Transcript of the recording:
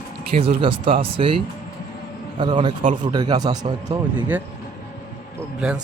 খেজুর গাছ তো আছেই, আর অনেক ফল ফ্রুটের গাছ আছে হয়তো ওইদিকে। তো।